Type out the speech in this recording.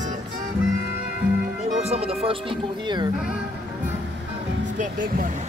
They were some of the first people here. Spent big money.